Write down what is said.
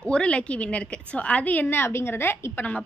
ஒரு lucky வின்னருக்கு. So அது என்ன அப்படிங்கிறத இப்போ நம்ம